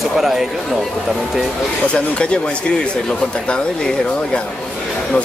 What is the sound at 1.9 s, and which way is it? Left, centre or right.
Speech, left.